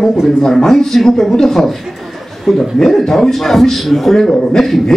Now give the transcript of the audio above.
მოკვდები, მაგრამ მაინც იღუპებოდა ხალხი. ხო და მერე დავიწყე ამის კვლევა, რომ მეთქი.